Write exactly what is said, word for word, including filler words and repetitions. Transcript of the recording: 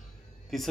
तिचं.